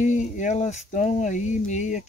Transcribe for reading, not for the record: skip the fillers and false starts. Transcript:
E elas estão aí meio.